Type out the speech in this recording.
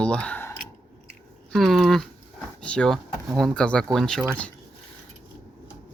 Все, гонка закончилась.